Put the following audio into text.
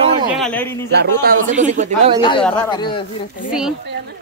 La ruta 259 dijo que agarráramos. Sí.